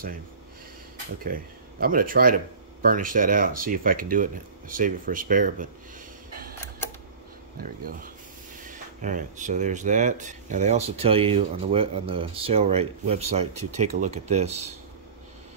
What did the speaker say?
Same. Okay, I'm going to try to burnish that out and see if I can do it and save it for a spare, but there we go. All right, so there's that. Now they also tell you on the Sailrite website to take a look at this.